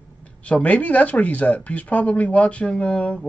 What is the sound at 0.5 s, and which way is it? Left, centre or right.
Speech, centre.